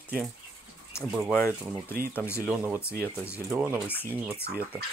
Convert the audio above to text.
Бывают внутри там зеленого цвета, зеленого, синего цвета.